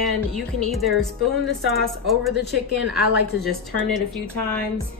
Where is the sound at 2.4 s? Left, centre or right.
Left.